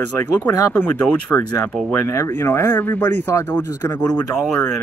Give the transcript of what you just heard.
Like, look what happened with Doge, for example, when everybody thought Doge was going to go to $1 and